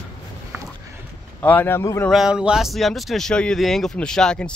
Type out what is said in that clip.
All right, now moving around. Lastly, I'm just going to show you the angle from the shotgun.